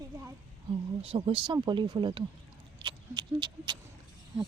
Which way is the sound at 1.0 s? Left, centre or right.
Right.